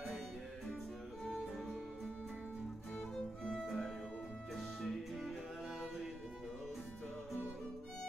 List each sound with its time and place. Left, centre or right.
1.2 s music: centre
3.4 s music: centre